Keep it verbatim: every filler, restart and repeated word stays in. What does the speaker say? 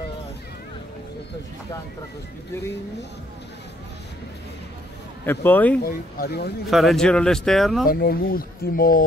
Questa città tra questi birilli. E poi, poi arrivano lì, fare il giro all'esterno. Fanno l'ultimo.